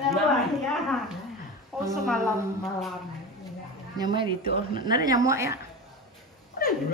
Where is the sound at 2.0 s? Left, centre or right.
Centre.